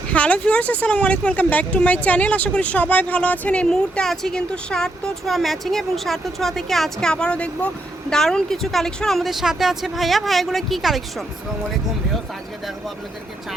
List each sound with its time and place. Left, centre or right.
0.1 s speech: centre
4.0 s a woman's voice: centre
7.1 s a woman's voice: centre